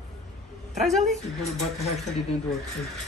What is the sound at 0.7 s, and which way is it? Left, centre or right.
Speech, centre.